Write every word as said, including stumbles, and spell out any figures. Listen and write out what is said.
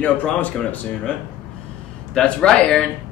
You know, prom is coming up soon, right? That's right, Aaron.